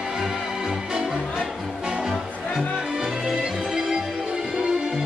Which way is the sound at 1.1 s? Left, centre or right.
Centre.